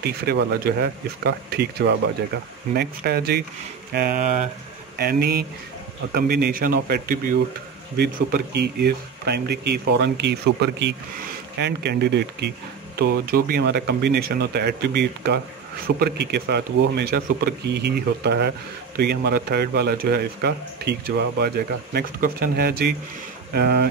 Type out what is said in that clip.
तीसरे वाला जो है इसका ठीक जवाब आ जाएगा। नेक्स्ट है जी, any combination of attribute with super key is primary key, foreign key, super key and candidate key। तो जो भी हमारा कम्बिनेशन होता है एट्रीब्यूट का सुपर की के साथ, वो हमेशा सुपर की ही होता है। तो ये हमारा थर्ड वाला जो है इसका ठीक जवाब आ जाएगा। नेक्स्ट क्वेश्चन है जी,